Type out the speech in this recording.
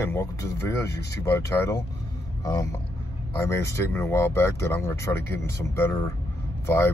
And welcome to the video. As you see by the title, I made a statement a while back that I'm going to try to get in some better vibe.